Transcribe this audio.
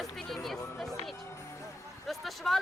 Частині міста Січ. Розташували.